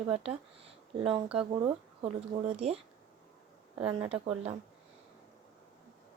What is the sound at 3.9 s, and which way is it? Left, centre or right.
Speech, right.